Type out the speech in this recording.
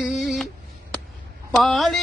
पाळी।